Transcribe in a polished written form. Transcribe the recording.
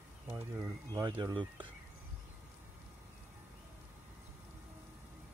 Wider look.